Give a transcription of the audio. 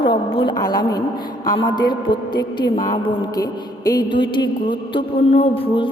রব্বুল আলামিন আমাদের প্রত্যেকটি মা বোনকে এই দুইটি গুরুত্বপূর্ণ ভুল।